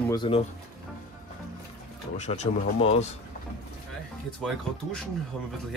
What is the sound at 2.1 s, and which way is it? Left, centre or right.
Speech, centre.